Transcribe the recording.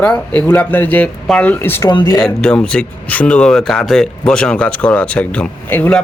এগুলো আপনার যে পার্ল স্টোন দিয়ে একদম ঠিক সুন্দরভাবে হাতে বসানো কাজ করা আছে একদম। এগুলো।